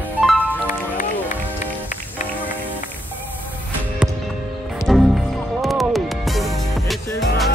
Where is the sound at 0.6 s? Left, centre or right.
Left.